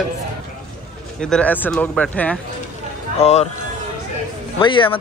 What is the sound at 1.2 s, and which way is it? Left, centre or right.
A man's voice, centre.